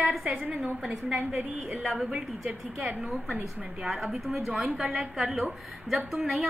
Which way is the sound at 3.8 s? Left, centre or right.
Centre.